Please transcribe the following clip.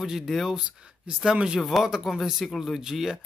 De Deus, estamos de volta com o versículo do dia.